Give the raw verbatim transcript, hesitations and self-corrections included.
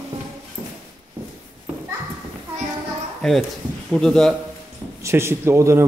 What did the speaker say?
Evet, burada da çeşitli o dönem.